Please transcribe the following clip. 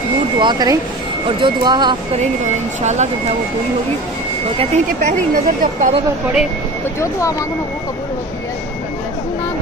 ज़रूर दुआ करें और जो दुआ आप करेंगे तो इंशाअल्लाह जो है वो पूरी होगी। तो कहते हैं कि पहली नज़र जब काबा पर पड़े तो जो दुआ मांगो ना वो कबूल होती है। क्यों ना।